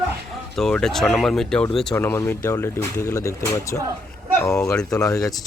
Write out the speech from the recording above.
তো এটা 6 নম্বর মিটটা উঠবে, 6 নম্বর মিটটা অলরেডি উঠে গেলে দেখতে পাচ্ছ। ও গাড়ি তোলা হয়ে গেছে।